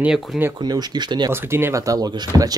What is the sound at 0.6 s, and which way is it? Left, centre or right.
Speech, right.